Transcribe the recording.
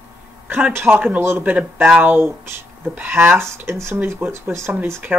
Kind of talking a little bit about the past in some of these with some of these characters.